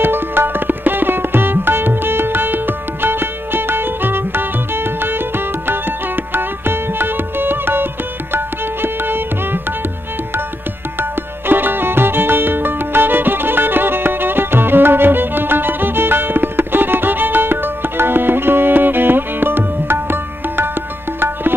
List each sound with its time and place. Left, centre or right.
0.0 s tabla: right
11.0 s music: right